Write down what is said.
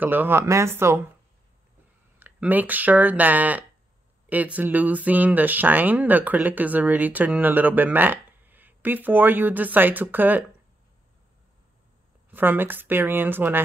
A little hot mess. So make sure that it's losing the shine. The acrylic is already turning a little bit matte before you decide to cut. From experience, when I